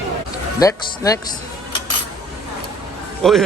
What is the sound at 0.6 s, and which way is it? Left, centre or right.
Speech, centre.